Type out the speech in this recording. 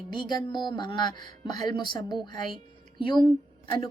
Kaibigan mo, mga mahal mo sa buhay, yung ano.